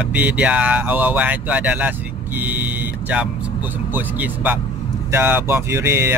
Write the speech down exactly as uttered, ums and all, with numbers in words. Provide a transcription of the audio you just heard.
Tapi dia awal-awal itu adalah sedikit macam semput-semput sikit sebab kita buang fury.